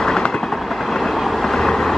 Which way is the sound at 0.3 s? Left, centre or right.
Centre.